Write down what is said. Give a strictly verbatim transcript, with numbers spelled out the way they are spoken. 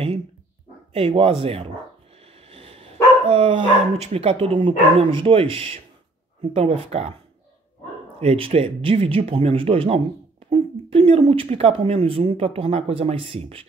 É igual a zero. Ah, multiplicar todo mundo por menos dois, então vai ficar, é, isto é, dividir por menos dois? Não, primeiro multiplicar por menos um para tornar a coisa mais simples.